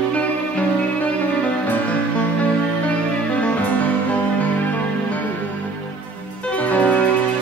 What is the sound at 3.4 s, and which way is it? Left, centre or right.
Music, left.